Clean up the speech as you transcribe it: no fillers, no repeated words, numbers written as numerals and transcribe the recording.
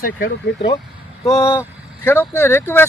છે ખેડૂત મિત્રો. તો ખેડૂતને રિક્વેસ્ટ.